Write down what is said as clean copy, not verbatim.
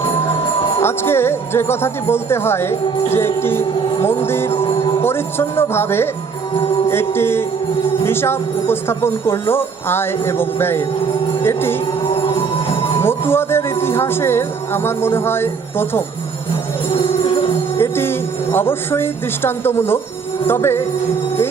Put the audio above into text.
আজকে যে কথাটি বলতে হয় যে একটি মন্দির পরিচ্ছন্নভাবে একটি হিসাব উপস্থাপন করলো আয় এবং ব্যয়ের, এটি মতুয়াদের ইতিহাসের আমার মনে হয় প্রথম। এটি অবশ্যই দৃষ্টান্তমূলক। তবে এই